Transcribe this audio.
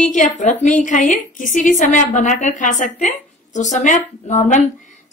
कि आप व्रत में ही खाइए, किसी भी समय आप बनाकर खा सकते हैं। तो समय आप नॉर्मल।